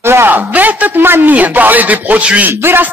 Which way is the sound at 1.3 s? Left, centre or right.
Right.